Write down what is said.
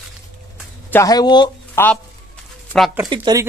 चाहे वो आप प्राकृतिक तरीके।